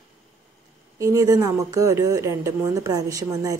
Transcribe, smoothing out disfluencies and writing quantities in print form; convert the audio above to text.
ഇനി ഇത് നമുക്ക് ഒരു 2-3 പ്രാവശ്യം ഒന്ന്